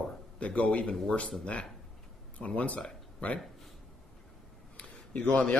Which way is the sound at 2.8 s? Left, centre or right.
Left.